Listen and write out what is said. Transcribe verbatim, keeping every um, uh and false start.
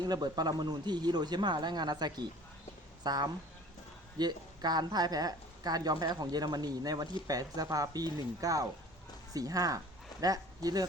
ระเบิดปรมาณูที่ฮิโรชิมาและนางาซากิ สาม เยการพ่ายแพ้การยอมแพ้ของเยอรมนีในวันที่ แปด พฤษภาคมปี หนึ่งเก้าสี่ห้า และฮิตเลอร์